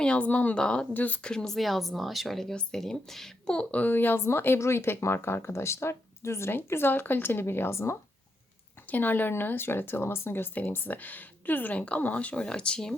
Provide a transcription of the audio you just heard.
Yazmam da düz kırmızı yazma. Şöyle göstereyim. Bu yazma Ebru İpek marka arkadaşlar. Düz renk. Güzel, kaliteli bir yazma. Kenarlarını şöyle tığlamasını göstereyim size. Düz renk ama şöyle açayım.